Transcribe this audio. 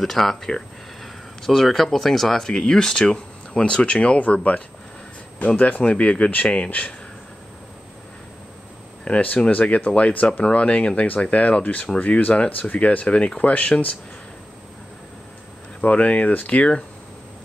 The top here. So those are a couple things I'll have to get used to when switching over, but it'll definitely be a good change. And as soon as I get the lights up and running and things like that, I'll do some reviews on it. So if you guys have any questions about any of this gear,